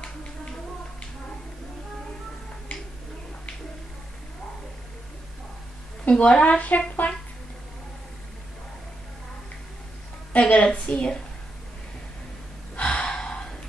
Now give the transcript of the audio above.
Agora há checkpoint. Agradecia.